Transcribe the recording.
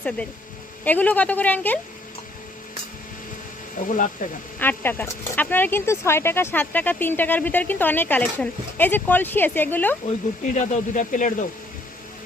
বাচ্চাদের। এগুলো কত করে আঙ্কেল? ওগুলো 8 টাকা। 8 টাকা। আপনারা কিন্তু 6 টাকা, 7 টাকা, 3 টাকার ভিতরে কিন্তু অনেক কালেকশন। এই যে কলসি আছে, এগুলো? ওই গুটনিটা দাও, দুটা প্লেট দাও।